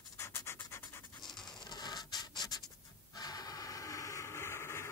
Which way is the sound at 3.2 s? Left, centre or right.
Left.